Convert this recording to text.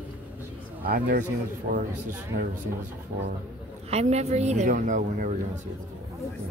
I've never seen this before. Your sister's never seen this before. I've never either. You don't know, we're never going to see it before.